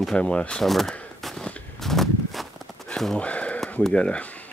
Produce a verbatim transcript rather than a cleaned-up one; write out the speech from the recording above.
Sometime last summer. So we gotta